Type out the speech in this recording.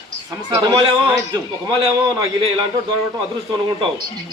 సంసారం ఒక మళ్ళేమో నాకు ఇలాంటి వాడు దొరకటం అదృష్టం అనుకుంటావు.